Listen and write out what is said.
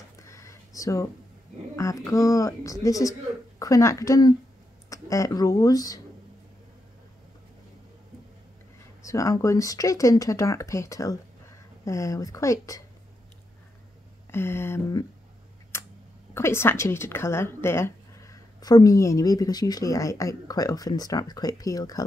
So I've got, this is quinacridone rose. So I'm going straight into a dark petal with quite saturated colour there, for me anyway, because usually I quite often start with quite pale colour.